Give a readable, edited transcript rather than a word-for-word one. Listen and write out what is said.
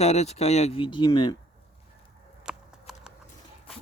Latareczka, jak widzimy,